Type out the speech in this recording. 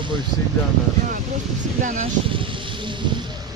Всегда ношу. А, просто всегда ношу.